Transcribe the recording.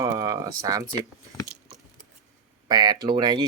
38รูใน